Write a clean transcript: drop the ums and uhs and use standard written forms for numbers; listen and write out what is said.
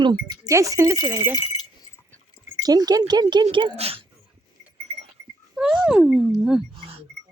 Oğlum gel sen de seven gel. Gel gel gel gel gel.